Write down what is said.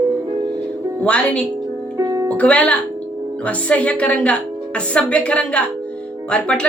వారిని ఒకవేళ అసహ్యకరంగా, అసభ్యకరంగా వారి పట్ల.